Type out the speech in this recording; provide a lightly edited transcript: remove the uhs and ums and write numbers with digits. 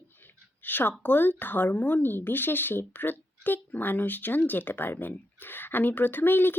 সকল ধর্ম নির্বিশেষে প্রত্যেক মানুষজন যেতে পারবেন। আমি প্রথমেই লিখে।